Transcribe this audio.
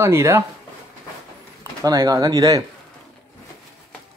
Con gì đó? Con này gọi con gì đây?